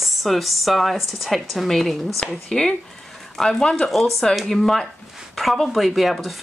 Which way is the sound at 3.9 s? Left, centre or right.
Centre.